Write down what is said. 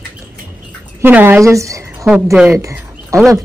You know, I just hope that all of